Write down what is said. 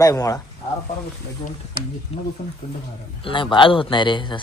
काय मोळा? आर पार घुसलाय दोन ठिकाणी, इथनं घुसून इकडं बाहेर आला. नाही, बाद होत नाही रे.